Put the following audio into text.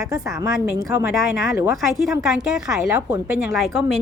ก็สามารถเม้นเข้ามาได้นะ หรือว่าใครที่ทำการแก้ไขแล้วผลเป็นอย่างไรก็เม้น